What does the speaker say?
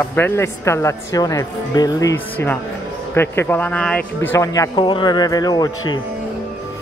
Bella installazione, bellissima, perché con la Nike bisogna correre veloci.